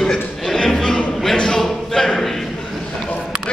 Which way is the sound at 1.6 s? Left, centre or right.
Centre.